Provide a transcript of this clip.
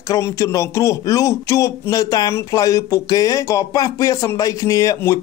ក្រុមជនរងគ្រោះលុះជួបនៅតាមផ្លូវពួកគេក៏ប៉ះពាក្យសម្ដីគ្នាមួយ។